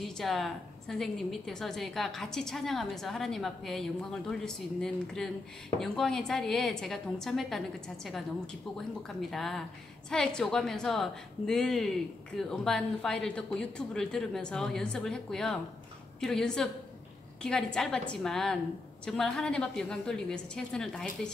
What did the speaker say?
지휘자 선생님 밑에서 저희가 같이 찬양하면서 하나님 앞에 영광을 돌릴 수 있는 그런 영광의 자리에 제가 동참했다는 그 자체가 너무 기쁘고 행복합니다. 사역지 오가면서 늘 그 음반 파일을 듣고 유튜브를 들으면서 연습을 했고요. 비록 연습 기간이 짧았지만 정말 하나님 앞에 영광 돌리기 위해서 최선을 다했던.